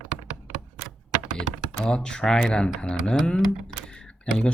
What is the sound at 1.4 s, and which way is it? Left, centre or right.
Speech, centre.